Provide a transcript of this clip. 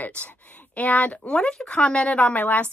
And one of you commented on my last